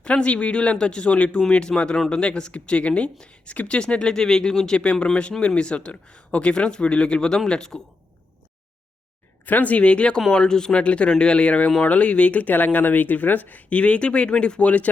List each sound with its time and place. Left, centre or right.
0.0 s speech: left
9.5 s speech: left